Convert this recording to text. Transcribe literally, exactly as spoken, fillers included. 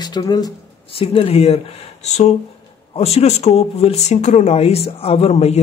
External signal here. So oscilloscope will synchronize our measurement.